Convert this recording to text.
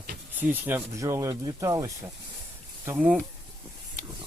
Січня бджоли обліталися, тому.